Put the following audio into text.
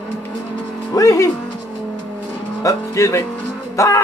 Wee! Oh, excuse me. Ah!